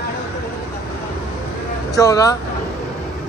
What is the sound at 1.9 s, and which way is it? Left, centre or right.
Speech, centre.